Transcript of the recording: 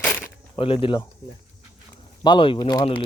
অইলে দিলাও। না। ভালা অইবো নি, ওখান অইলে।